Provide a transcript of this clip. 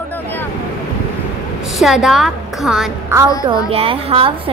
Shadab Khan out हो गया है। हाफ।